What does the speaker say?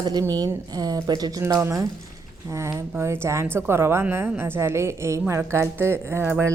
അതിൽ മീൻ പെട്ടിട്ടുണ്ടോയെന്ന്. ഇപ്പോൾ ചാൻസ് കുറവാന്ന്. എന്ന് വെച്ചാൽ ഈ മഴക്കാലത്ത്.